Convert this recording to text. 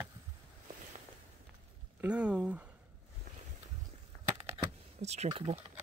No. It's drinkable.